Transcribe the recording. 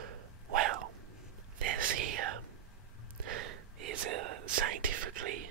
Well, this here is scientifically